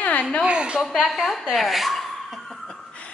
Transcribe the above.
No, go back out there.